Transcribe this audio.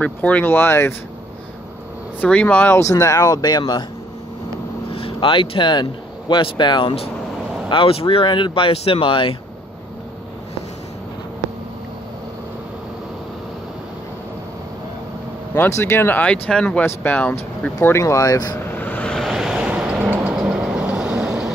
Reporting live, 3 miles into Alabama, I-10 westbound. I was rear-ended by a semi. Once again, I-10 westbound, reporting live.